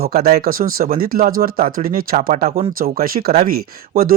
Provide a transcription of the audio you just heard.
धोकादायक असून संबंधित लॉजवर तातडीने छापा टाकून चौकशी करावी व.